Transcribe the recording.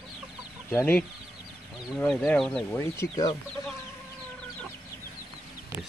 Jenny? Oh, you're right there. I was like, where did she go?